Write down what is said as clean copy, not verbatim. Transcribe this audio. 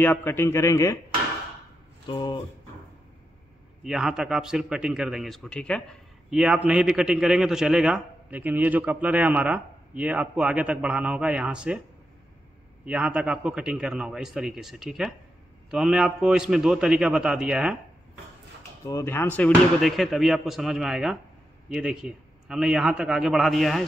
आप कटिंग करेंगे तो यहाँ तक आप सिर्फ कटिंग कर देंगे इसको, ठीक है। ये आप नहीं भी कटिंग करेंगे तो चलेगा, लेकिन ये जो कपलर है हमारा ये आपको आगे तक बढ़ाना होगा, यहाँ से यहाँ तक आपको कटिंग करना होगा इस तरीके से, ठीक है। तो हमने आपको इसमें दो तरीका बता दिया है, तो ध्यान से वीडियो को देखें तभी आपको समझ में आएगा। ये देखिए हमने यहाँ तक आगे बढ़ा दिया है।